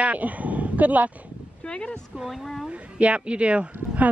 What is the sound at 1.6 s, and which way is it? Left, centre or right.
Speech, left.